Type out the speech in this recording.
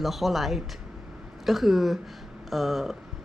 Localize ก็คือ